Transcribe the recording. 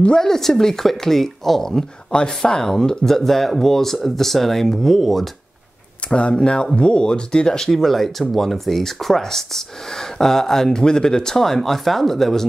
Relatively quickly on, I found that there was the surname Ward. Now, Ward did actually relate to one of these crests, and with a bit of time, I found that there was an